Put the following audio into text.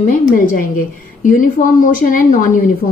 में मिल जाएंगे, uniform motion and non uniform.